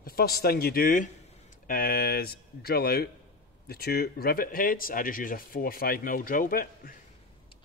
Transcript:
The first thing you do is drill out the two rivet heads. I just use a 4 or 5mm drill bit.